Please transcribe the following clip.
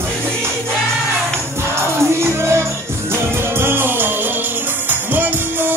All he left was alone. One more.